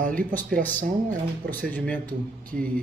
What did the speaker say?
A lipoaspiração é um procedimento que